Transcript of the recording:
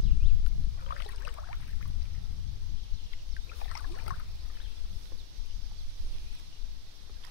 (no speech)